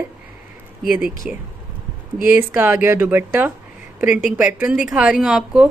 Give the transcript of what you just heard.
ये देखिए, ये इसका आ गया दुपट्टा। प्रिंटिंग पैटर्न दिखा रही हूँ आपको।